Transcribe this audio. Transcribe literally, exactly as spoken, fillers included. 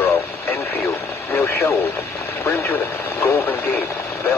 Enfield, New Shoals, Springerton, Golden Gate, Bell.